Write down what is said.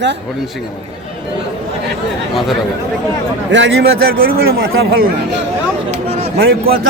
হরিণ সিং মাথা, মাথাটা ভালো। রাজি মাথার গরু বলে মাথা ভালো না, মানে কথা।